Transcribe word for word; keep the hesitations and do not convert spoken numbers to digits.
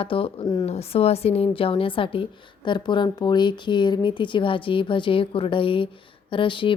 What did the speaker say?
तो सुवासिनी जेवण्यासाठी. तर पुरणपोळी, खीर, मेथीची भाजी, भजे, कुरडई, रशी.